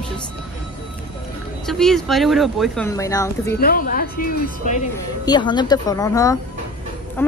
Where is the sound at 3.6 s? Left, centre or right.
Left.